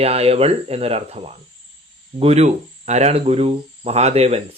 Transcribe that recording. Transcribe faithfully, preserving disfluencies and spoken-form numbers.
ആയവൾ എന്നൊരർത്ഥമാണ്. ഗുരു, ആരാണ് ഗുരു? മഹാദേവൻ.